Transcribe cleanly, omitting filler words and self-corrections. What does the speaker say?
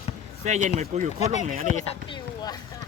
เสื้อเย็นเหมือนกูอยู่โคตรลงเหนือเลยไอ้สัตว์ ติวอะ